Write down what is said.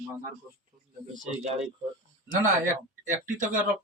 বাঁধার কষ্ট, লেগের কষ্ট। সেই গাড়ি। না না, একটি তোকে।